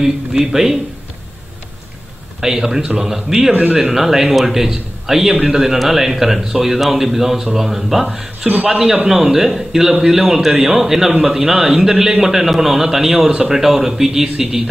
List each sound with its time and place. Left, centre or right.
0.0 s speech: centre
2.4 s speech: centre
5.3 s a man's voice: centre
5.6 s speech: centre